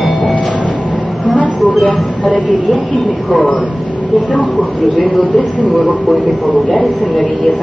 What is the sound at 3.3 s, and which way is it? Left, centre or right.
Speech, left.